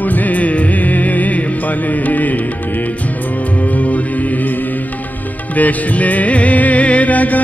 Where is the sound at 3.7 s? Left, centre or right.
Left.